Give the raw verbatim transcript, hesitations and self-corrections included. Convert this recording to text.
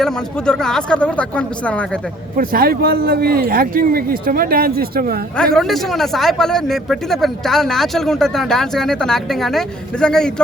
మనస్ఫూర్తి దొరకని ఆస్కార్ కూడా తక్కువ అనిపిస్తుంది అన్న నాకైతే. ఇప్పుడు సాయి పల్లవి యాక్టింగ్ మీకు ఇష్టమా, డాన్స్ ఇష్టమా? నాకు రెండు ఇష్టం అన్న. సాయి పల్లవి నే- పెట్టిన పె- చాలా న్యాచురల్గా ఉంటుంది తన డాన్స్ కానీ తన యాక్టింగ్ కానీ. నిజంగా ఇట్లా.